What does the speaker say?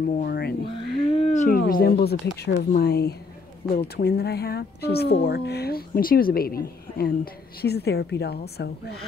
More, and she resembles a picture of my little twin that I have. She's 4 when she was a baby, and she's a therapy doll, so.